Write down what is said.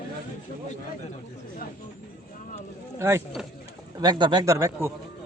এই ব্যাগ ধর, ব্যাগ ধর, ব্যাগ কো।